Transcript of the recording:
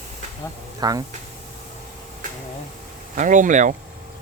ฮะ ถัง ลมแล้ว